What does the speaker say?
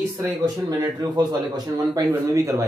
इस तरह के क्वेश्चन मैंने ट्रू फॉल्स वाले क्वेश्चन 1.1 में भी करवाए।